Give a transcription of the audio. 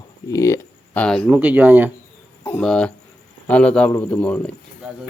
એ હા, મૂકી જો અહીંયા બસ. હાલો, તો આપણું બધું મોડ નાખ્યું.